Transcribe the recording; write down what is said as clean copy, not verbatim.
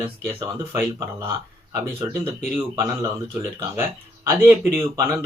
கேஸை வந்து ஃபைல் பண்ணலாம் அப்படின்னு சொல்லிட்டு இந்த பிரிவு 12 வந்து சொல்லியிருக்காங்க. அதே பிரிவு 12.